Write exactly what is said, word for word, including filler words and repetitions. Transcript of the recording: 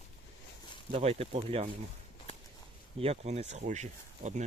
Давайте поглянемо, як вони схожі одне.